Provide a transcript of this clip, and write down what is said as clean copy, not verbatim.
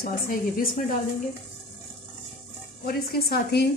पास है ये भी इसमें डाल देंगे। और इसके साथ ही।